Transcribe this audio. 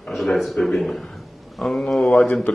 Ожидается появление? Ну, один.